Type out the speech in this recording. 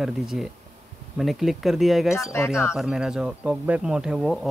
कर दीजिए। मैंने क्लिक कर दिया है गाइस और यहाँ पर मेरा जो टॉकबैक मोड है वो।